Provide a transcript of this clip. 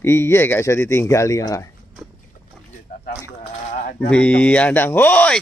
Iya, gak iso ditinggali ya. Iya, tak sambat. Biar ndang, hoi.